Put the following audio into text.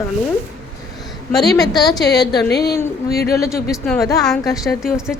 మరీ మెత్తగా చేయొద్దండి, నేను వీడియోలో చూపిస్తున్నాను కదా, ఆ కస్టర్ది వస్తే.